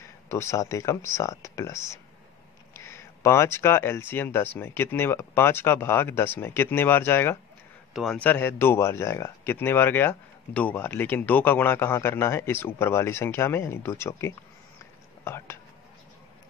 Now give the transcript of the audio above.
तो 7 एकम 7 प्लस 5 का एलसीएम 10 में कितने, 5 का भाग 10 में कितने बार जाएगा? तो आंसर है 2 बार जाएगा। कितने बार गया? 2 बार। लेकिन 2 का गुणा कहाँ करना है? इस ऊपर वाली संख्या में, यानी 2 चौके 8।